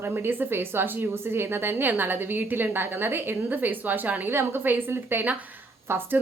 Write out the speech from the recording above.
Remedies face wash use ചെയ്യുന്നത് തന്നെയാണ് നല്ലത്. വീട്ടിലുണ്ടാക്കുന്നത് എന്ത് ഫേസ് വാഷ് ആണെങ്കിലും നമുക്ക് ഫേസിൽ ഇട്ട് കഴിഞ്ഞാൽ ഫസ്റ്റ്.